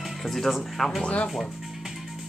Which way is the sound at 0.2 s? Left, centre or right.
Centre.